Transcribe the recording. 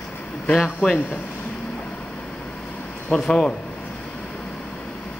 ¿Te das cuenta? Por favor.